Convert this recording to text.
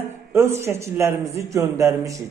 Öz şəkillərimizi göndərmişik.